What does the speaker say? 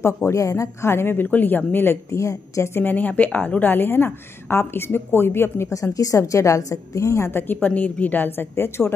पकौड़ियाँ है ना खाने में बिल्कुल यम्मी लगती है। जैसे मैंने यहाँ पे आलू डाले हैं ना, आप इसमें कोई भी अपनी पसंद की सब्जियाँ डाल सकते हैं, यहाँ तक कि पनीर भी डाल सकते हैं। छोटा।